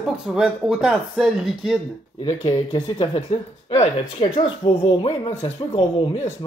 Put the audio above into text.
Pas que tu peux mettre autant de sel liquide. Et là, qu'est-ce que t'as fait là? Ouais, t'as-tu quelque chose pour vomir, man? Ça se peut qu'on vomisse, man.